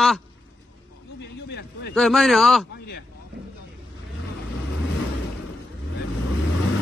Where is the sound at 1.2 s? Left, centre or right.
Left.